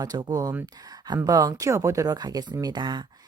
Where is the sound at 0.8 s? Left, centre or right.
Right.